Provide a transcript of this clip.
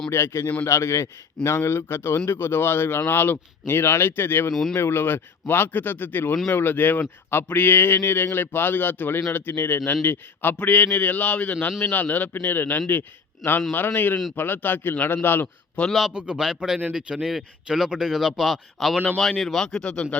முடியாது கெஞ்சி மன்றாடுகிறேன். நாங்கள் ஒன்றுக்கு உதவாதவர்கள் ஆனாலும் நீர் அழைத்த தேவன் உண்மை உள்ளவர், வாக்கு தத்தத்தில் உண்மை உள்ள தேவன். அப்படியே நீர் எங்களை பாதுகாத்து வழிநடத்தினீரே நன்றி. அப்படியே நீர் எல்லாவித நன்மையினால் நிரப்பினீரே நன்றி. நான் மரண இருளின் பள்ளத்தாக்கில் நடந்தாலும் பொல்லாப்புக்கு பயப்படேன் என்று சொல்லப்பட்டிருக்கிறதப்பா. அவனமாய் நீர் வாக்கு தத்தம்.